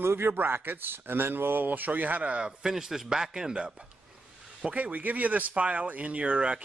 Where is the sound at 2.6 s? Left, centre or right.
Centre.